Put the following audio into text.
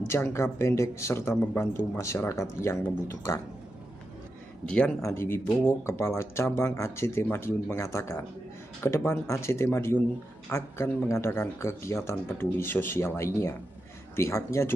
Jangka pendek serta membantu masyarakat yang membutuhkan. Dian Adiwibowo, Kepala Cabang ACT Madiun mengatakan, ke depan ACT Madiun akan mengadakan kegiatan peduli sosial lainnya. Pihaknya